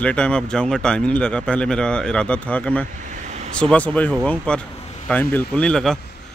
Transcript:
अगले टाइम अब जाऊँगा, टाइम ही नहीं लगा। पहले मेरा इरादा था कि मैं सुबह सुबह ही हुआ हूँ, पर टाइम बिल्कुल नहीं लगा।